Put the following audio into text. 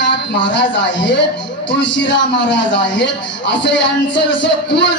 महाराज आहेत, तुळशीराम महाराज आहेत, असं यांचं जसं कुळ.